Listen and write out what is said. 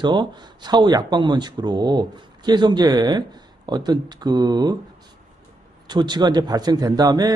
사후 약방문식으로 계속 이제 어떤 그 조치가 이제 발생된 다음에.